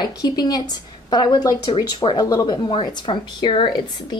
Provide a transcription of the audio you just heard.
Keeping it, but I would like to reach for it a little bit more. It's from Pure. It's the